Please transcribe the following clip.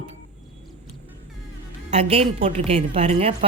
Again போட்டிருக்கேன், இது பாருங்கள்.